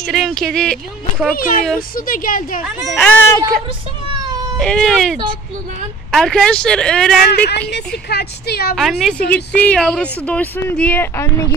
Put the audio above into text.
Göstereyim, kedi korkuyor. Yavrusu da geldi arkadaşlar. Aa, Yavrusu mu? Evet. Çok tatlı lan. Arkadaşlar öğrendik. Annesi kaçtı, yavrusu Annesi gitti, yavrusu doysun diye anne.